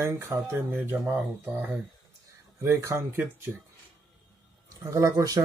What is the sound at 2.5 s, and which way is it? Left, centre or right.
Speech, right.